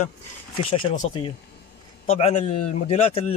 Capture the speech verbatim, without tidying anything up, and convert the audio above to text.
في الشاشة الوسطية. طبعا الموديلات.